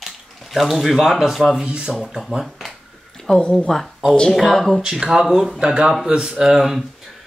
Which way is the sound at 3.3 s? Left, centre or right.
Centre.